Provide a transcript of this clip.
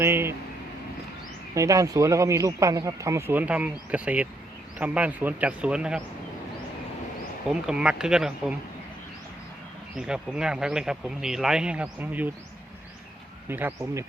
ในด้านสวนแล้วก็มีรูปปั้นนะครับทำสวนทำเกษตรทำบ้านสวนจัดสวนนะครับ ผมกับมักคือกันครับผม นี่ครับ ผมงามครับเลยครับ ผมนี่ไลท์ให้ครับ ผมอยู่ นี่ครับ ผมนี่